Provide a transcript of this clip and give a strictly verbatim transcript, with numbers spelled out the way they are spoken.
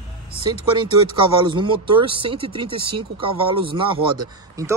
cento e quarenta e oito cavalos no motor, cento e trinta e cinco cavalos na roda. Então